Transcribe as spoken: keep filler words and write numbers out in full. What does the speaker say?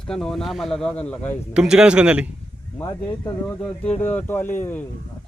नुकसान होऊन आम्हाला दोघांना काहीच नाही. तुमची काय नुकसान झाली? माझ्या इथं जवळजवळ दीड टॉली.